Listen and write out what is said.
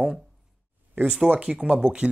Eu estou aqui com uma boquilha.